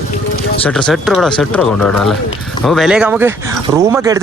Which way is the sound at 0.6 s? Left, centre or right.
Centre.